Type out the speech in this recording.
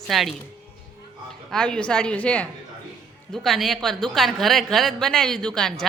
સાડીઓ. આવ્યું સાડીયું છે. દુકાન એકવાર દુકાન ઘરે ઘરે જ બનાવી દુકાન.